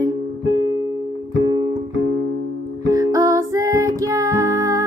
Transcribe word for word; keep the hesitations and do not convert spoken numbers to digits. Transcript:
Als ik jou.